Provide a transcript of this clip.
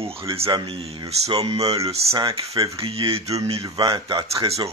Les amis, nous sommes le 5 février 2020 à 13h.